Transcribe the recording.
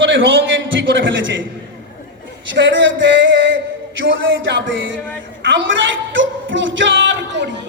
রং entry করে ফেলেছে। ছেড়ে দে, চলে যাবে। আমরা একটু প্রচার করি।